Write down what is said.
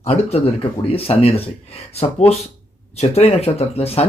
அடுத்தது இருக்கக்கூடிய சனி தசை. சப்போஸ் சித்திரை நட்சத்திரத்தில் சனி